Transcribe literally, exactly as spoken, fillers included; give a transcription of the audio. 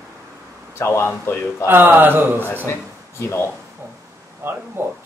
茶碗というか。ああ、そうそうそう。あれですね、木の。あれも。